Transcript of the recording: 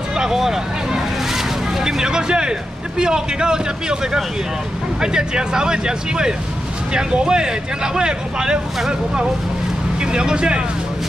100块啦。金条阁啥啦？你比乌鸡较好食，比乌鸡较贵。爱食一样3尾，一样4尾，一样5尾，一样6尾，500咧，500块，500块。金条阁啥？